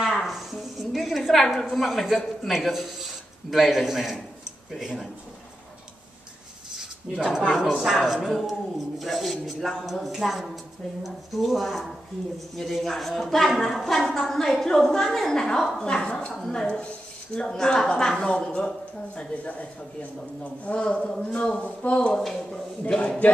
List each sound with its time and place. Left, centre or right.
0.1 s a sound: centre
2.4 s speech: centre
6.7 s a woman's voice: centre; by 21.9 s left
22.1 s a woman's voice: centre
22.9 s speech: left